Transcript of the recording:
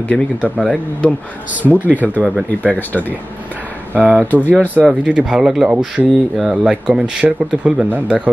গেমই কিন্তু আপনারা একদম স্মুথলি খেলতে পারবেন এই প্যাকেজটা দিয়ে। তো ভিউয়ার্স, ভিডিওটি ভালো লাগলে অবশ্যই like, comment, share করতে ভুলবেন না। দেখা।